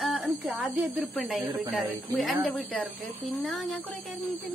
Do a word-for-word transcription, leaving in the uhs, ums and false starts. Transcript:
എനിക്ക് ആദ്യം എതിർപ്പുണ്ടായി വീട്ടുകാർക്ക്, എന്റെ വീട്ടുകാർക്ക്. പിന്നെ ഞാൻ കുറെ കരഞ്ഞിട്ട്.